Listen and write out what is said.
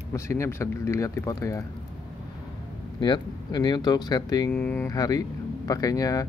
Mesinnya bisa dilihat di foto ya. Lihat, ini untuk setting hari pakainya.